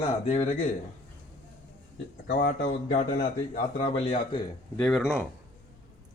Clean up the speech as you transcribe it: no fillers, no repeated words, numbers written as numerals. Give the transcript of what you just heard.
ದೇವರಿಗೆ ಕವಾಟ ಉದ್ಘಾಟನೆ ಆತು, ಯಾತ್ರಾ ಬಲಿ ಆತು ದೇವರನು.